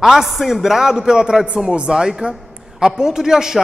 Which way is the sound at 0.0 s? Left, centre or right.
Centre.